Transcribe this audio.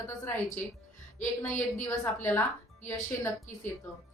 राहायचे. एक ना एक दिवस आपल्याला यश हे नक्कीच येतं.